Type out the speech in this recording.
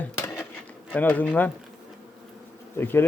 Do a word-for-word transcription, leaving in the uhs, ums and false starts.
En azından tekeri.